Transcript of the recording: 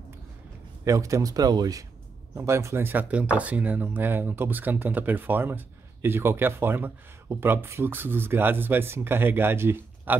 É o que temos para hoje. Não vai influenciar tanto assim, né? Não tô buscando tanta performance. E de qualquer forma, o próprio fluxo dos gases vai se encarregar de